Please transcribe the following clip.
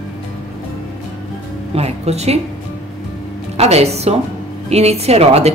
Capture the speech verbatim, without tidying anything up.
Eccoci. Adesso inizierò a